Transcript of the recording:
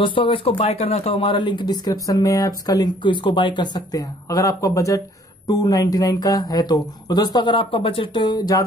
दोस्तों अगर इसको बाय करना तो हमारा लिंक डिस्क्रिप्शन में है, आप इसका लिंक इसको बाय कर सकते हैं अगर आपका बजट 299 का है तो। और दोस्तों अगर आपका बजट ज्यादा।